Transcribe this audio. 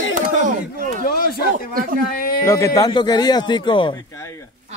Joshua, te va a caer. Lo que tanto querías, Tico.